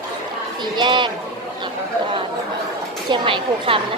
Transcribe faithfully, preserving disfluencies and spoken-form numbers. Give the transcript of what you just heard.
สี่แยก เอ่อ เชียงใหม่คูคำนะ